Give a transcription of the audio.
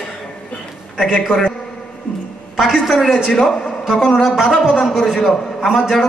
এক এক করে পাকিস্তানিরা ছিল, তখন ওরা বাধা প্রদান করেছিল। আমার যারা।